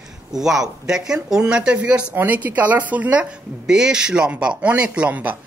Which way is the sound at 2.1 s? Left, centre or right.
Right.